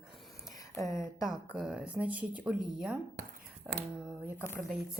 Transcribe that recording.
Так, значить, олія, яка продається.